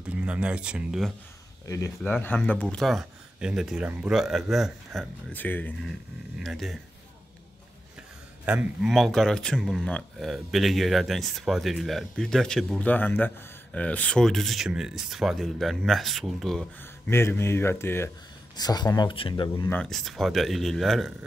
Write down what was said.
Bilmirəm nə üçündür eləyiblər. Həm də burada, yenə də deyirəm, bura əvvəl həm şey nədir? Həm mal-qara üçün bundan belə yerlərdən istifadə edirlər. Bir də ki, burada həm də soyuducu kimi istifadə edirlər. Məhsuldur, meyvədir, saxlamaq üçün də bundan istifadə edirlər.